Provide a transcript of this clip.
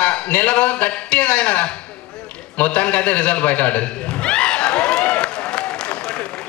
నెల రోజులు గట్టిగా తాగినారా, మొత్తానికైతే రిజల్ట్ బయట పడ్డది.